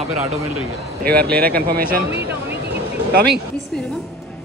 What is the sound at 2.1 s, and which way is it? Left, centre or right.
Speech, centre.